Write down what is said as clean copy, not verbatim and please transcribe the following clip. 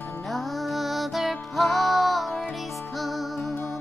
Another party's come.